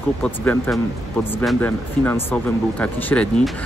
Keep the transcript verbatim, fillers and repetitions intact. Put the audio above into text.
Pod względem, pod względem finansowym był taki średni.